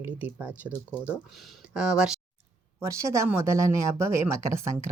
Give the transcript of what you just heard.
ದೀಪ ಹಚ್ಚೋದಕ್ಕೆ ಹೋದು. ವರ್ಷದ ಮೊದಲನೇ ಹಬ್ಬವೇ ಮಕರ ಸಂಕ್ರಾಂತಿ.